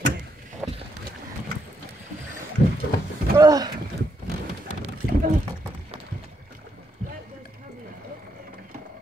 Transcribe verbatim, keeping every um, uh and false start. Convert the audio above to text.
Ugh. That does cover the hook there.